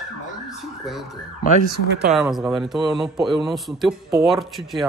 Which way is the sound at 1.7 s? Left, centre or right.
Right.